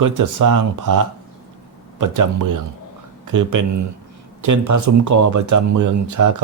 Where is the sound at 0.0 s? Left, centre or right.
Right.